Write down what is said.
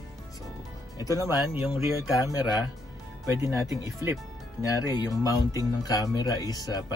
So, ito naman, yung rear camera, pwede nating i-flip. Kunyari, yung mounting ng camera is